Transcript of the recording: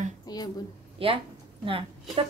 Iya, Bun. Ya. Nah, kita